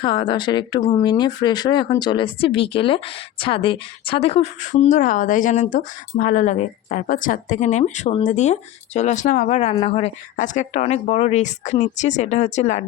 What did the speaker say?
খাওয়া দাওয়া সেরে একটু ঘুমিয়ে নিয়ে ফ্রেশ হয়ে এখন চলে এসেছি বিকেলে ছাদে। ছাদে খুব সুন্দর হাওয়া দেয় জানেন তো, ভালো লাগে। তারপর ছাদ থেকে নেমে সন্ধে দিয়ে চলে আসলাম আবার রান্নাঘরে। আজকে একটা অনেক বড় রিস্ক নিচ্ছি, সেটা হচ্ছে লাড্ডু।